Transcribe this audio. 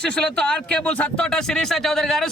శిష్యులతో RK bulls Attota Sirisha Chowdary గారు.